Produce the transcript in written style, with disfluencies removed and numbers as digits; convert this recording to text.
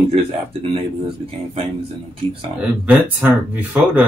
Just after the neighborhoods became famous and them keeps on. It been turned before the.